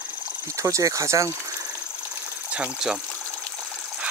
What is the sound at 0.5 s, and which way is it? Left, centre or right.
Speech, right.